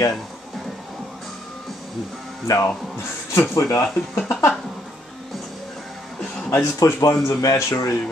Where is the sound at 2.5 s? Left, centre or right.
Left.